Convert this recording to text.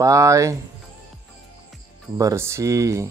bersih.